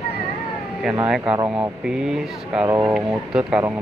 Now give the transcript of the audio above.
Kenake karo ngopi, karo ngudut, karo.